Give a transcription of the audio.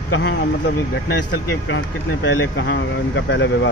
कहाँ मतलब घटना स्थल के कहाँ कितने पहले कहाँ इनका पहले विवाद?